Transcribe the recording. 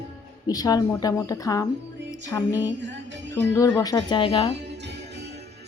বিশাল মোটা মোটা থাম, সামনে সুন্দর বসার জায়গা।